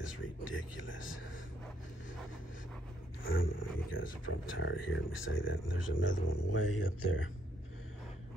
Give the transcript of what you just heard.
It's ridiculous. I know you guys are probably tired of hearing me say that. And there's another one way up there.